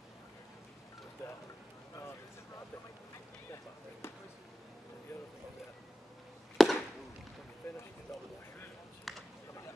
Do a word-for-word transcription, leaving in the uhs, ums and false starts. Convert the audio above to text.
Is that, um, I think, that's not right. And the other thing is that when you finish, you don't wash your hands. I'm out.